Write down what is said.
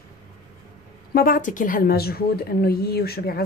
ما بعطي كل هالمجهود انه يي وشو بيعذب.